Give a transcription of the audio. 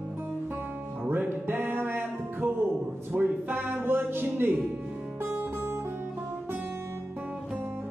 I reckon down at the core, it's where you find what you need.